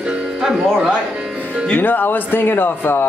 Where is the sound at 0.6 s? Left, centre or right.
Centre.